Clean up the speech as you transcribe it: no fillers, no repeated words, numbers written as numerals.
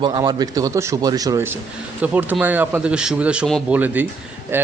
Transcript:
আমার ব্যক্তিগত সুপারিশও রয়েছে। তো প্রথমে আমি আপনাদেরকে সুবিধাসমূহ বলে দিই।